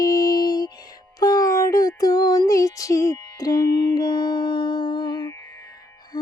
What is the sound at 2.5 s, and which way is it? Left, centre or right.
Music, left.